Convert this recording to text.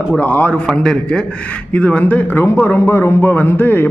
ஒரு 6 ஃபண்டு இருக்குது. இது வந்து ரொம்ப ரொம்ப ரொம்ப வந்து.